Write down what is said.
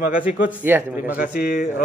Terima kasih, Coach. Iya, terima kasih.